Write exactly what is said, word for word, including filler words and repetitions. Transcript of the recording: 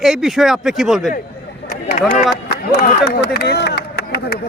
এই বিষয়ে আপনি কি বলবেন? ধন্যবাদ। নতুন প্রতিদিন।